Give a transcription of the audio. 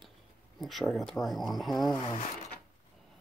Make sure I got the right one here.